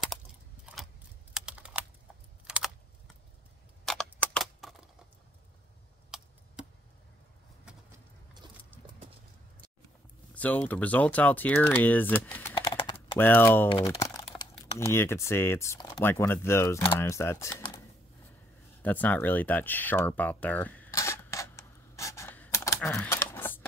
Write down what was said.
So the results out here is, well, you could see it's like one of those knives that's not really that sharp out there.